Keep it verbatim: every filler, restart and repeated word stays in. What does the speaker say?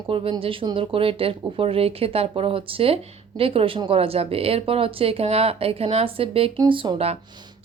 করবেন যে সুন্দর করে এটার উপর রেখে তারপরে হচ্ছে ডেকোরেশন করা যাবে। এরপর হচ্ছে এখানে এখানে আছে বেকিং সোডা।